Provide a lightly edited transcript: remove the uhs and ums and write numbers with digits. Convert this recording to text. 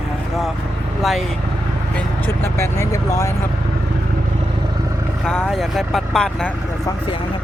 ก็ไล่เป็นชุดน้ำแบนให้เรียบร้อยนะครับ ลูกค้าอยากได้ปัดๆนะเดี๋ยวฟังเสียงนะครับ